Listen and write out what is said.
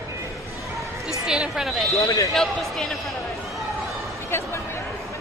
Just stand in front of it. You want me to? Nope, just stand in front of it. Because when